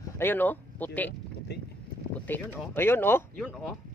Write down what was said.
Ayun oh, puti. Puti. Puti. Yun oh. Ayun oh. Yun oh.